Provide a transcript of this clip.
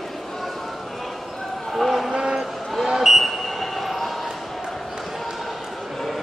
4 red, yes.